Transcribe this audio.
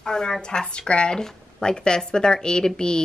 On our test grid like this with our A to B.